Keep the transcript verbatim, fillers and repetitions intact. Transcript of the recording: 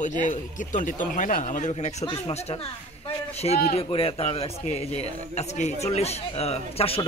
ওই যে কীর্তন টির্তন হয় না আমাদের ওখানে এক সতীশ মাস্টার, সেই ভিডিও করে তার আজকে এই যে আজকে চল্লিশ চারশো।